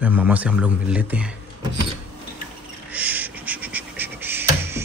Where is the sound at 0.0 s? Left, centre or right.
Centre.